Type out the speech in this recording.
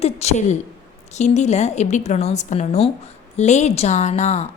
செல் ஹிந்தியில் எப்படி ப்ரொனவுன்ஸ் பண்ணணும்? லே ஜானா.